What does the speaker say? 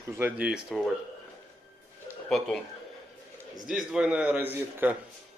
Задействовать. Потом здесь двойная розетка.